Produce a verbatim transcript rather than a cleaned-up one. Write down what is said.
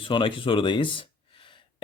Sonraki sorudayız.